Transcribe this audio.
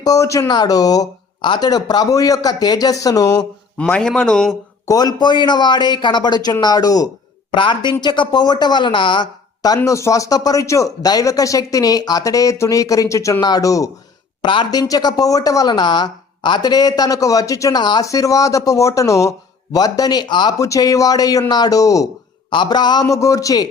పోచున్నాడో అతడు ప్రభు యొక్క తేజస్సును మహిమను కోల్పోయిన వాడే కనబడుచున్నాడు. ప్రార్థించకపోవుట వలన తన్ను స్వస్థపరుచు దైవిక శక్తిని అతడే తృణీకరించుచున్నాడు. ప్రార్థించకపోవుట వలన అతడే తనకు వచ్చుచున్న ఆశీర్వాదపు ఓటను వద్దని ఆపు చేయువాడై ఉన్నాడు. అబ్రహాము గూర్చి.